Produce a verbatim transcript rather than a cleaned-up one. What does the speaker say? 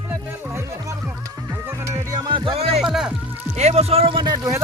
মাংসৰ কাৰণে ৰেডি আমাৰ জয়। এই বছৰো মানে দুহেজাৰ।